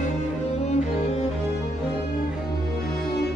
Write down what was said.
(no speech)